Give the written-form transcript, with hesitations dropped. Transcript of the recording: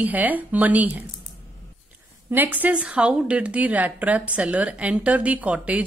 है, money है। Next is how did the rat trap seller enter the cottage?